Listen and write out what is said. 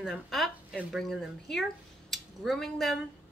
Them up and bringing them here, grooming them.